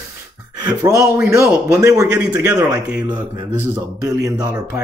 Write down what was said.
For all we know, when they were getting together, like, hey, look, man, this is $1 billion pirate.